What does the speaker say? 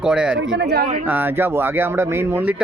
করে আর কি। যাবো আগে আমরা মেইন মন্দিরটা।